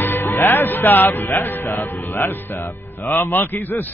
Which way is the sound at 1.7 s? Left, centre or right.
Left.